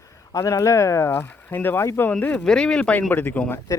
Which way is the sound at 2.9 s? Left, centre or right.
Left.